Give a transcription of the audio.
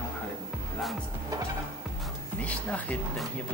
Halten, langsam runter. Nicht nach hinten, denn hier